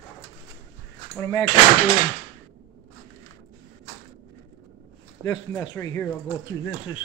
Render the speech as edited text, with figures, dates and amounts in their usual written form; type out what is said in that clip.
What I'm actually doing, this mess right here, I'll go through this. This